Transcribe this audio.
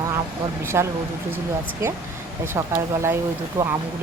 বিশাল রোদ উঠেছিল আজকে, তাই সকালবেলায় ওই দুটো আমগুলো।